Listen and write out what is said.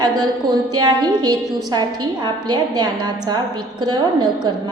अगर कोणत्याही हेतूसाठी आपल्या ज्ञानाचा विक्रय न करणार.